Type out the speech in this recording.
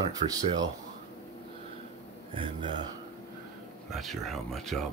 Aren't for sale, and not sure how much I'll